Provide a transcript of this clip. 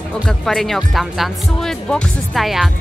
Вот как паренек там танцует, боксы стоят.